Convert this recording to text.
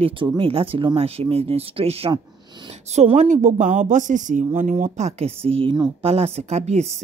Ìletò míì láti lọ́ọ́ máa ṣe ministration. So wọ́n ní gbogbo àwọn buses, wọ́n ní wọ́n park sí inú palace kábíyèsí.